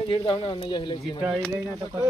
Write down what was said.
झिरदा ना नहीं जाहिले।